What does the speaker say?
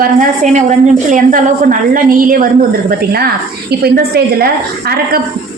பாருங்க, சேமியா ஒரு 5 நிமிஷத்தில் எந்த அளவுக்கு நல்லா நெய்யிலே வருந்து வந்திருக்கு பார்த்தீங்களா? இப்போ இந்த ஸ்டேஜில் அரை கப்